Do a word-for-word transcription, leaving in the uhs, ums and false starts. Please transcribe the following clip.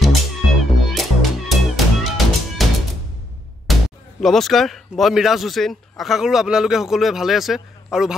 নমস্কাৰ, মই মিৰাজ হুছেইন। আশা কৰোঁ আপোনালোকে সকলোৱে ভালে আছে আৰু।